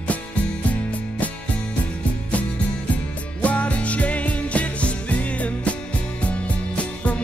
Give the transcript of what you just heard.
What a change it's been from.